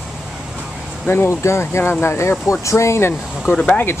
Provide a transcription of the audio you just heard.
Then we'll go get on that airport train and go to baggage.